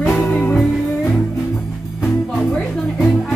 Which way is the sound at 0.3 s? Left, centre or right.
Left.